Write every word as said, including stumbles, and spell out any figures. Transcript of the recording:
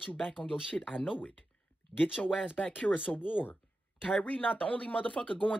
You back on your shit. I know it. Get your ass back here. It's a war. Kyrie not the only motherfucker going.